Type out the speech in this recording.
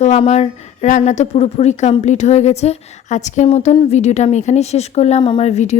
তো আমার রান্না তো পুরোপুরি কমপ্লিট হয়ে গেছে। আজকের মতন ভিডিওটা আমি এখানেই শেষ করলাম। আমার ভিডিও।